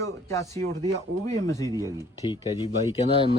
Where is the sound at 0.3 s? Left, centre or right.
Centre.